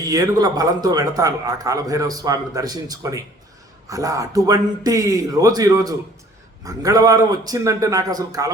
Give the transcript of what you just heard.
ఏనుగుల బలంతో వెళతారు ఆ కాలభైరవ స్వామిని దర్శించుకొని. అలా అటువంటి రోజు ఈరోజు మంగళవారం వచ్చిందంటే నాకు అసలు.